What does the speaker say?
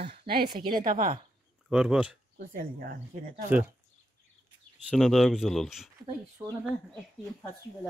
Neyse yine de var. Var var. Güzel yani yine de Güzel. var. Bu sene daha güzel olur. Bu da sonra da ektiğim fasulyeler.